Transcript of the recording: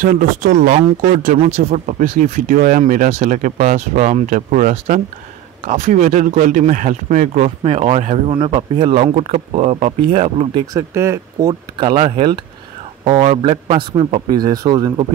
दोस्तों, long coat German shepherd puppies की video आया मेरा सेलर के पास फ्रॉम जयपुर राजस्थान। काफ़ी बेहतर क्वालिटी में, हेल्थ में, ग्रोथ में और हैवी में पपी है। लॉन्ग कोट का पपी है, आप लोग देख सकते हैं। Coat colour, health और ब्लैक मास्क में पपीज है। सो जिनको भी।